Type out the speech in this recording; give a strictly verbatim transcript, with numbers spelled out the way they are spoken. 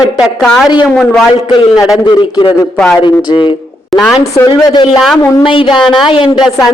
காரியம் உன் வாழ்க்கையில் நடந்திருக்கிறது பாரின்று. நான் சொல்வதெல்லாம் உண்மைதானா என்ற.